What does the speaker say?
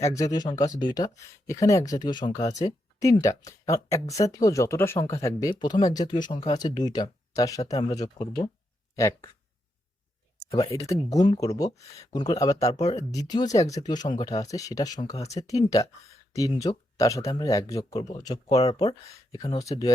এক জাতীয় সংখ্যা আছে দুইটা, এখানে এক জাতীয় সংখ্যা আছে তিনটা। এখন একজাতীয় যতটা সংখ্যা থাকবে, প্রথম একজাতীয় সংখ্যা আছে দুইটা, তার সাথে আমরা যোগ করব 1। এবার এটাতে গুণ করব, গুণ করে আবার তারপর দ্বিতীয় যে একজাতীয় সংখ্যাটা আছে সেটার সংখ্যা আছে তিনটা, তিন যোগ তার সাথে আমরা এক যোগ করব। যোগ করার পর এখানে হচ্ছে 2।